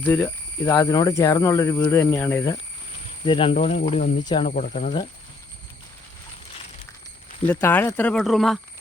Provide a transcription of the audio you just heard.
ഇത് അതിനോട് ചേർന്നുള്ളൊരു വീട് തന്നെയാണിത്. ഇത് രണ്ടോടും കൂടി ഒന്നിച്ചാണ് കൊടുക്കുന്നത്. ഇതിന്റെ താഴെ എത്ര ബെഡ്റൂമാ?